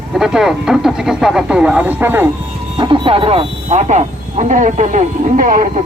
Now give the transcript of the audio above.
ಇದಕ್ಕೆ ತುರ್ತು ಚಿಕಿತ್ಸಾ ಅಗತ್ಯ ಇದೆ. ಆದಷ್ಟಲ್ಲಿ ಚಿಕಿತ್ಸೆ ಆದ್ರೆ ಆತ ಮುಂದಿನ ರೀತಿಯಲ್ಲಿ ಹಿಂದೆ ಯಾವ ರೀತಿ.